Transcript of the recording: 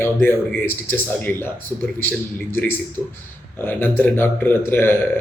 ಯಾವುದೇ ಅವರಿಗೆ ಸ್ಟಿಚಸ್ ಆಗಲಿಲ್ಲ, ಸೂಪರ್ಫಿಷಿಯಲ್ ಇಂಜುರೀಸ್ ಇತ್ತು. ನಂತರ ಡಾಕ್ಟರ್ ಹತ್ರ.